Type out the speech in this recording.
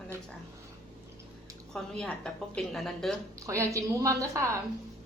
มาเลยจ้ะ ขออนุญาตแบบบ่เป็นอันนั้นเด้อ ขออนุญาตกินหมูหม่ำเด้อค่ะ